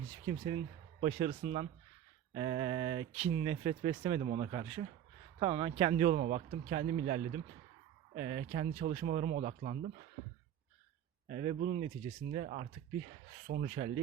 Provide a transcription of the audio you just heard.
Hiç kimsenin başarısından kin, nefret beslemedim ona karşı. Tamamen kendi yoluma baktım, kendim ilerledim. Kendi çalışmalarıma odaklandım. Ve bunun neticesinde artık bir sonuç elde